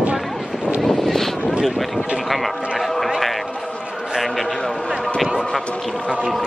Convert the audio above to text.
กุมหมายถึงกุมขมับนะมันแพง แพงอย่างที่เราไม่ควรเข้าไปกินเข้าไป